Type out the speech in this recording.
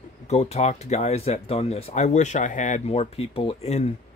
Go talk to guys that done this. I wish I had more people in.